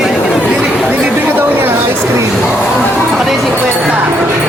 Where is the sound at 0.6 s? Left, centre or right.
Centre.